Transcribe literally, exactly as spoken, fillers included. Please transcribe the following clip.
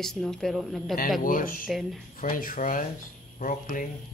No, pero nagdagdag mi og ten. French fries, broccoli.